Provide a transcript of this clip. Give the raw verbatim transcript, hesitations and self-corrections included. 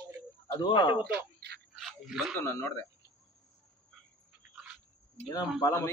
ಅದು ಬಂತು, ನಾನು ನೋಡಿದೆ. ಏನೋ ಬಾಲ.